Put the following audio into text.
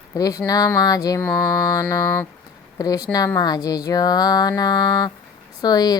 कृष्ण माझे मन, कृष्ण माझे जन. सोई.